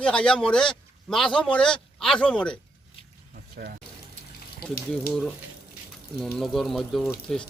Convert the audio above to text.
খাইয়া মরে, মাছও মরে, আঁশও মরে। আচ্ছা। সিদ্ধিপুর নুননগর মধ্যবর্তী।